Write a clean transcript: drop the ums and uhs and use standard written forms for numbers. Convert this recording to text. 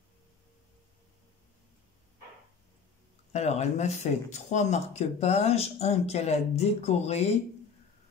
Alors, elle m'a fait trois marque-pages, un qu'elle a décoré.